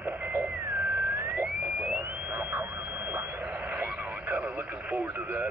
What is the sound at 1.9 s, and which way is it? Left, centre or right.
Radio, right.